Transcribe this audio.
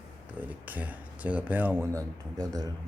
또 이렇게 제가 배양하고 있는 종자들.